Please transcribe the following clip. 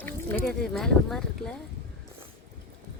இல்லாட்டி அது மேலே ஒரு மாதிரி இருக்குல்ல.